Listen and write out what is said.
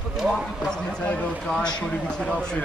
Vesnice je velká, jako kdybych si dal.